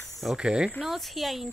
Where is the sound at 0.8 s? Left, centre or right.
Centre.